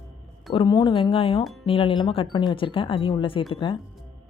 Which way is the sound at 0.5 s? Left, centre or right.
Centre.